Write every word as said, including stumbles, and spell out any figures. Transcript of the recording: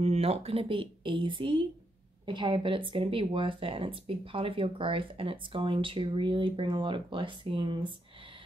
Not gonna be easy, okay, but it's gonna be worth it, and it's a big part of your growth, and it's going to really bring a lot of blessings.